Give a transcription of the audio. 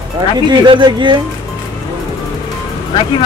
राखी जी इधर देखिए। राखी।